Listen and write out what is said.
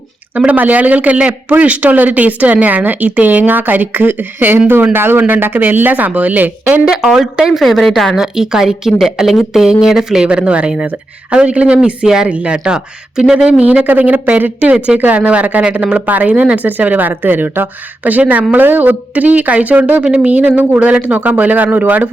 നമ്മുടെ മലയാളികൾക്കെല്ലാം എപ്പോഴും ഇഷ്ടമുള്ള ഒരു ടേസ്റ്റ് തന്നെയാണ് ഈ തേങ്ങ കരിക്ക്. എന്തുകൊണ്ട് അതുകൊണ്ടുണ്ടാക്കുന്ന എല്ലാ സംഭവം അല്ലേ. എന്റെ all time favourite ആണ് ഈ കരിക്കിന്റെ അല്ലെങ്കിൽ തേങ്ങയുടെ ഫ്ലേവർ എന്ന് പറയുന്നത്. അതൊരിക്കലും ഞാൻ മിസ് ചെയ്യാറില്ല കേട്ടോ. പിന്നെ അതേ മീനൊക്കെ അതിങ്ങനെ പെരട്ടി വെച്ചേക്കാണ് വറക്കാനായിട്ട്. നമ്മൾ പറയുന്നതിനനുസരിച്ച് അവർ വറുത്ത് തരും കേട്ടോ. പക്ഷെ നമ്മൾ ഒത്തിരി കഴിച്ചുകൊണ്ട് പിന്നെ മീനൊന്നും കൂടുതലായിട്ട് നോക്കാൻ പോയില്ല, കാരണം ഒരുപാട്.